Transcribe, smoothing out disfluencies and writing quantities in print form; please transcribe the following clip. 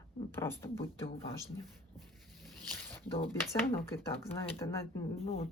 Просто будьте уважні до обіцянок і так, знаєте, ну,